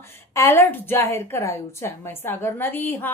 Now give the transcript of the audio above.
Alert જાહેર કરાયું છે. મહીસાગર નદી.